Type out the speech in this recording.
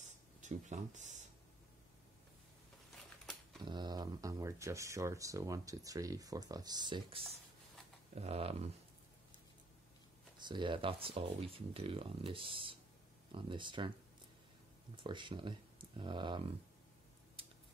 2 plants. And we're just short, so 1, 2, 3, 4, 5, 6. So yeah, that's all we can do on this turn, unfortunately.